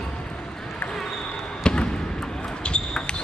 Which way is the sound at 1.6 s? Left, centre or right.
Left.